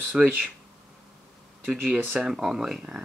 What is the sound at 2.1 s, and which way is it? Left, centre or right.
Speech, centre.